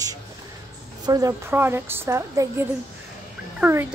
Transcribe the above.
For their products that they get in.